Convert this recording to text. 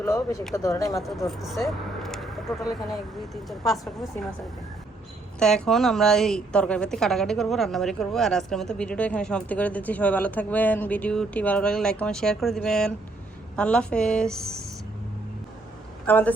বেশি একটা ধরে নাই, মাত্র ধরতেছে। টোটাল এখানে 1 2 3 4 5 রকমের সিম আছে আর কি। তো এখন আমরা এই তরকারি পাতি কাটাকাটি করবো, রান্নাবাড়ি করবো। আর আজকের মতো ভিডিওটা এখানে সমাপ্তি করে দিচ্ছি। সবাই ভালো থাকবেন। ভিডিওটি ভালো লাগলে like, comment, share করে দিবেন। আল্লাহ হাফেজ। আমাদের।